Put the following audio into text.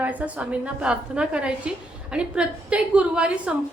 स्वामींना प्रार्थना करायची आणि प्रत्येक गुरुवारी.